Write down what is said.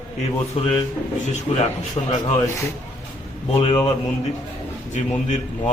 এই বছরের বিশেষ করে আকর্ষণ রাখা হয়েছে ভোলে বাবার মন্দির, যে মন্দির।